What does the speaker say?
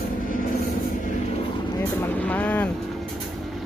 Ini teman-teman.